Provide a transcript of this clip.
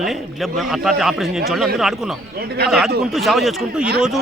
అట్లాంటి ఆపరేషన్ చేయించే వాళ్ళని అందరూ ఆడుకున్నాం. అది ఆదుకుంటూ సేవ చేసుకుంటూ ఈరోజు.